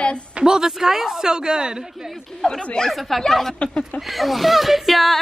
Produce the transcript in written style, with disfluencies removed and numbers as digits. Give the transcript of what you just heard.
Well, the sky is so good. Can you put a voice effect on it? Yeah.